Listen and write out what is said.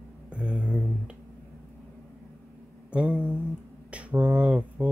And a travel.